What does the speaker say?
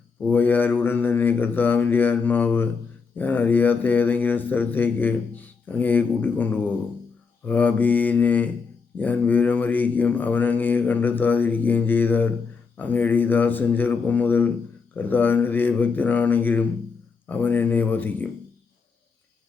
പോയാൽ ഉടൻ തന്നെ കർത്താവിന്റെ ആത്മാവ് ഞാൻ അറിയാത്ത ഏതെങ്കിലും സ്ഥലത്തേക്ക് അങ്ങയെ കൂട്ടിക്കൊണ്ടുപോകും. അഹാബിനെ ഞാൻ വിവരമറിയിക്കുകയും അവൻ അങ്ങയെ കണ്ടെത്താതിരിക്കുകയും ചെയ്താൽ അങ്ങയുടെ ഈ ദാസൻ ചെറുപ്പം മുതൽ കർത്താവിന്റെ ദൈവഭക്തനാണെങ്കിലും അവൻ എന്നെ വധിക്കും.